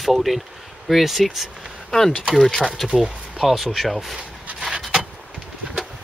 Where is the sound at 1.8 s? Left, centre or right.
Centre.